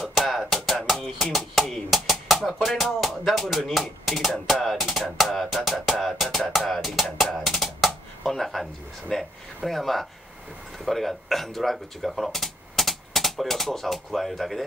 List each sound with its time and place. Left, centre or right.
0.0 s music: centre
3.6 s a sound: centre
4.6 s music: centre
7.3 s drum: centre
8.3 s a sound: centre
9.1 s speech: centre